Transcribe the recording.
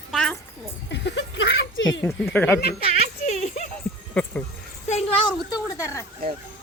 காட்சி என்ன காட்சி? சரிங்களா, ஒரு முத்தம் கூட தர்றேன்.